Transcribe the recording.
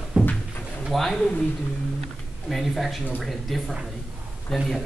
Why do we do manufacturing overhead differently than the other?